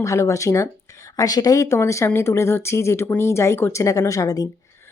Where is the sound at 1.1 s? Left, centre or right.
Left.